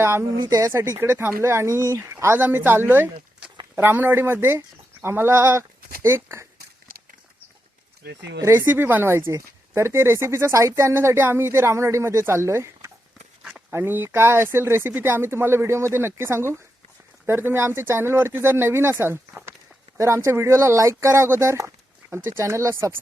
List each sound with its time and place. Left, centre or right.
0.0 s speech: right
0.4 s speech: right
0.7 s speech: right
2.4 s speech: right
8.5 s speech: right
9.1 s speech: right